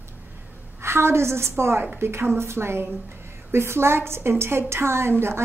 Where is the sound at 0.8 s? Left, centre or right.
Right.